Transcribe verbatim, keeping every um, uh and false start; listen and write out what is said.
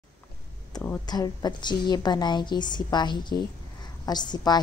तो थर्ड बच्ची ये बनाएगी सिपाही की, और सिपाही।